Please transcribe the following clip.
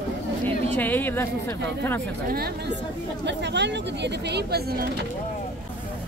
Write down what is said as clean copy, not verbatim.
می چایی یه دست سر دارم، تنم سر دارم. من تبان نکودی، یه دفعه‌ای بزنم.